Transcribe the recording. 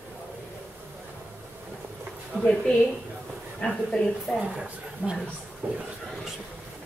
Γιατί; Α, το τελευταίο. Μάλιστα.